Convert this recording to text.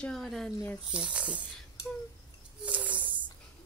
Lloran, me hace así.